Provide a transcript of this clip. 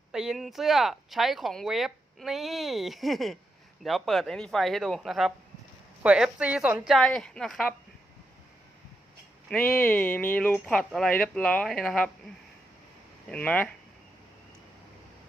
ตีนเสื้อใช้ของเวฟนี่ เดี๋ยวเปิดไอ้นี่ไฟให้ดูนะครับ เผื่อ FC สนใจนะครับ นี่มีรูพอร์ตอะไรเรียบร้อยนะครับ เห็นไหม